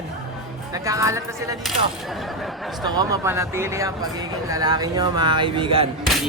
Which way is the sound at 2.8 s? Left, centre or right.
Centre.